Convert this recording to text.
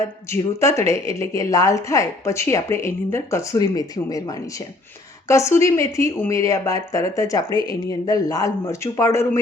જીરું તતડે એટલે કે લાલ થાય પછી આપણે એની અંદર કસૂરી મેથી ઉમેરવાની છે. કસૂરી મેથી ઉમેર્યા બાદ તરત જ આપણે એની અંદર લાલ મરચું પાવડર.